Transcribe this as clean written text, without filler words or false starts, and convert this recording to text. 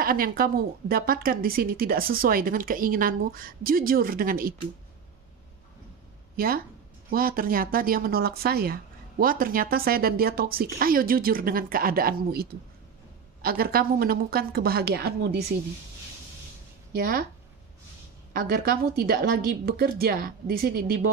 Yang kamu dapatkan di sini tidak sesuai dengan keinginanmu, jujur dengan itu. Ya, wah, ternyata dia menolak saya. Wah, ternyata saya dan dia toksik. Ayo jujur dengan keadaanmu itu, agar kamu menemukan kebahagiaanmu di sini. Ya, agar kamu tidak lagi bekerja di sini di bawah.